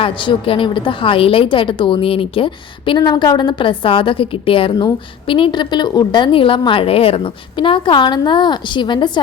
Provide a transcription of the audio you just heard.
Statue ഒക്കെയാണ് ഇവിടുത്തെ highlight ആയിട്ട് തോന്നിയത് എനിക്ക്. പിന്നെ നമുക്ക് അവിടെ നിന്ന് പ്രസാദമൊക്കെ കിട്ടിയായിരുന്നു. പിന്നെ ഈ ട്രിപ്പിൽ ഉടനീളം മഴയായിരുന്നു. പിന്നെ ആ കാണുന്ന ശിവന്റെ